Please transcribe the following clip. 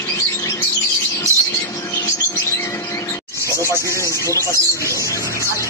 বড় পাখি, ছোট পাখি।